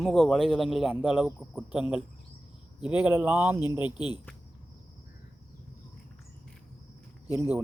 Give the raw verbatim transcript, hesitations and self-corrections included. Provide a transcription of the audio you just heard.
சமூக வலைதளங்களில் அந்த அளவுக்கு குற்றங்கள், இவைகளெல்லாம் இன்றைக்கு தெரிந்து.